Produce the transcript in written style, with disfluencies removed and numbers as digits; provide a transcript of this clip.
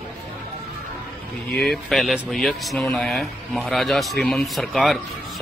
ये पैलेस भैया किसने बनाया है? महाराजा श्रीमंत सरकार।